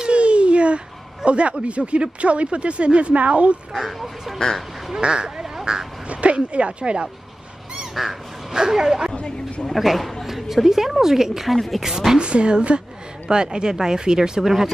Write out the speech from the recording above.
Yeah. Oh, that would be so cute if Charlie put this in his mouth. Peyton, yeah, try it out. Okay, so these animals are getting kind of expensive, but I did buy a feeder, so we don't have to.